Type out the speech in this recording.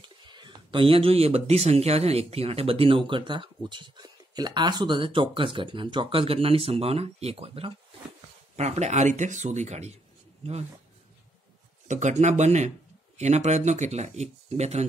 તો અહીંયા જોઈએ, બધી સંખ્યા છે ને 1થી 8, એ બધી 9 કરતાં ઓછી છે. એટલે આ શું થશે? ચોક્કસ ઘટના. ચોક્કસ ઘટનાની સંભાવના 1 હોય, બરાબર? પણ આપણે આ રીતે શોધી કાઢીએ, બરાબર? તો ઘટના બને એના પ્રયત્નો કેટલા? 1, 2, 3.